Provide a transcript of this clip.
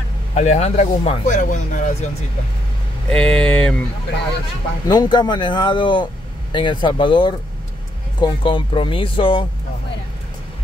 Alejandra Guzmán. Fuera buena una oracioncita. Nunca has manejado en El Salvador con compromiso. Afuera.